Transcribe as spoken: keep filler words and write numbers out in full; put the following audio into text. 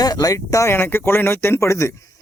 லைட்டாக எனக்கு கொலை நோய் தென்படுது.